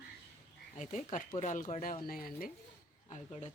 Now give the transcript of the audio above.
అయితే కర్పూరాలు కూడా ఉన్నాయండి, అవి కూడా.